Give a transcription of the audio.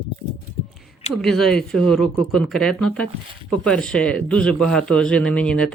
Обрізаю цього року конкретно так. По-перше, дуже багато ожини мені не